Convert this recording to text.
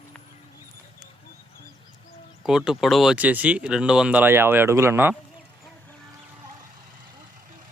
Court పొడవు వచ్చేసి 250 అడుగులన్న.